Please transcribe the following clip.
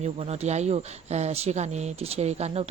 မျိုးပေါ့နော်။ဒီဟာကြီးကိုရှေ့ကနေ teacher တွေကနှုတ်။